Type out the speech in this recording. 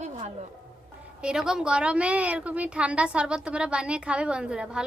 ভালো। এরকম গরমে এরকমই ঠান্ডা শরবত তোমরা বানিয়ে খাবে বন্ধুরা, ভালো।